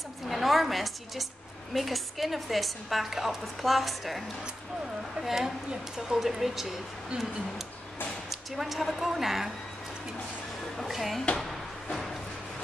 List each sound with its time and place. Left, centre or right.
0.3 s a woman's voice: centre
5.2 s a woman's voice: centre
8.3 s speech: centre
10.9 s a woman's voice: centre
11.3 s drawer open or close: centre